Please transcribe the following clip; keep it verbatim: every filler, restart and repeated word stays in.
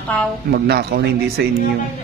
Magnakaw na hindi sa inyo.